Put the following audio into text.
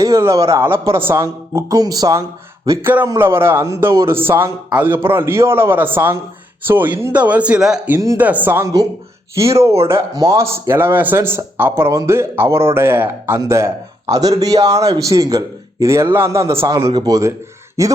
ஜெயிலரில் வர அலப்பற song, குக்கும் song, விக்ரமில் வர அந்த ஒரு சாங், அதுக்கப்புறம் லியோவில் வர சாங். ஸோ இந்த வரிசையில் இந்த சாங்கும் ஹீரோவோட மாஸ் எலவேஷன்ஸ், அப்புறம் வந்து அவரோடைய அந்த அதிரடியான விஷயங்கள், இது எல்லாம் தான் அந்த சாங்கில் இருக்க போகுது. இது.